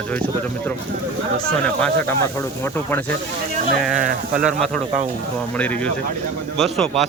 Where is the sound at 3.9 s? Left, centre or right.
Right.